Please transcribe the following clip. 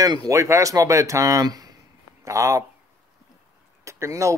Way past my bedtime. I fucking know.